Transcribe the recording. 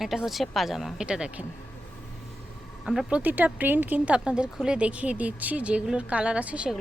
এটা হচ্ছে পাজামা। এটা দেখেন, আমরা প্রতিটা প্রিন্ট কিন্তু আপনাদের খুলে দেখিয়ে দিচ্ছি, যেগুলোর কালার আছে সেগুলো।